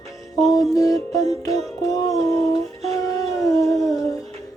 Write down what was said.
오늘 밤도 꼭.